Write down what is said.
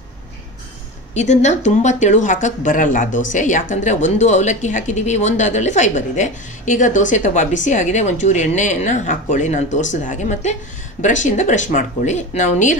ಇದನ್ನು ತುಂಬ ತೆಳು ಹಾಕಕ್ಕೆ ಬರಲ್ಲ ದೋಸೆ, ಯಾಕಂದರೆ ಒಂದು ಅವಲಕ್ಕಿ ಹಾಕಿದ್ದೀವಿ, ಒಂದು ಅದರಲ್ಲಿ ಫೈಬರ್ ಇದೆ. ಈಗ ದೋಸೆ ತವಾ ಬಿಸಿ ಆಗಿದೆ, ಒಂಚೂರು ಎಣ್ಣೆಯನ್ನು ಹಾಕ್ಕೊಳ್ಳಿ ನಾನು ತೋರಿಸಿದ ಹಾಗೆ, ಮತ್ತು ಬ್ರಷಿಂದ ಬ್ರಷ್ ಮಾಡ್ಕೊಳ್ಳಿ. ನಾವು ನೀರು